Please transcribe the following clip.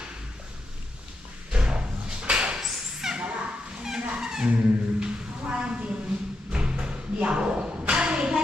แล้วล่ะแค่นี้แหละ อืม เพราะว่าจริงๆ เดี๋ยวถ้ามีแค่